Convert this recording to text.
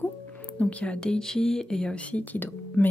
Donc il y a Deiji et il y a aussi Tido. Mais